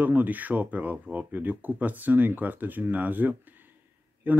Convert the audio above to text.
Giorno di sciopero proprio, di occupazione in quarta ginnasio, è una